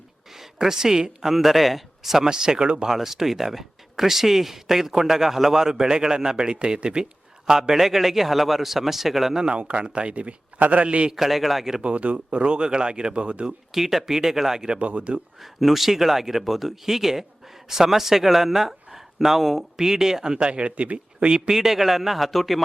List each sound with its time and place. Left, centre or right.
0.3 s a woman's voice: centre
1.2 s speech: centre; by 2.8 s right
2.8 s speech: centre
9.4 s a man's voice: right
11.2 s speech: centre
11.8 s speech: right
13.7 s speech: centre
14.8 s a man's voice: right
15.4 s speech: centre; by 21.3 s right
21.5 s speech: centre